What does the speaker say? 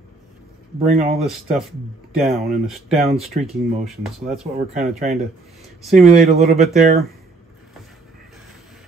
Bring all this stuff down in a down streaking motion. So that's what we're kind of trying to simulate a little bit there.